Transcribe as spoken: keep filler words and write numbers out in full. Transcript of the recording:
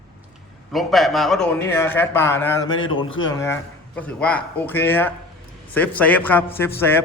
ลมแปะมาก็โดนนี่นะ crash bar นะ ไม่ได้โดนเครื่องนะฮะ ก็ถือว่าโอเคฮะ safe safe ครับ safe safe.